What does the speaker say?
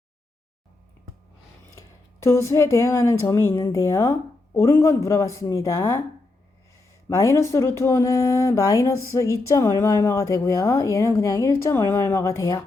두 수에 대응하는 점이 있는데요. 옳은 건 물어봤습니다. 마이너스 루트 5는 마이너스 2점 얼마 얼마가 되고요. 얘는 그냥 1점 얼마 얼마가 돼요.